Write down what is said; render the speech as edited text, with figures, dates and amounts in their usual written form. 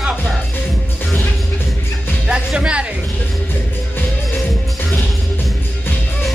Upper. That's dramatic.